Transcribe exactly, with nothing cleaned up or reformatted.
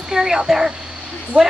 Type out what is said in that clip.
Scary out there. What